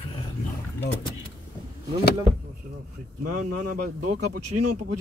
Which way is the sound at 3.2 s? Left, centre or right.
Right.